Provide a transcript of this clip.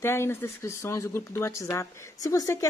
Tem aí nas descrições o grupo do WhatsApp. Se você quer